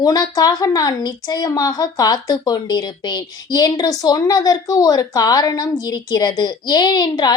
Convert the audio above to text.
உனக்காக நான் நிச்சயமாக காத்து கொண்டிருப்பேன் என்று சொன்னதற்கு ஒரு காரணம் இருக்கிறது. ஏனென்றால்